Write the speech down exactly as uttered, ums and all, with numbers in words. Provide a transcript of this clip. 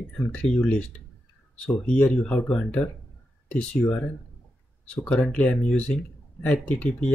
M three U list. So here you have to enter this U R L. So currently I am using H T T P.